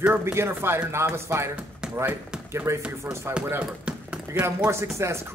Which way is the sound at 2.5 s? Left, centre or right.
Right.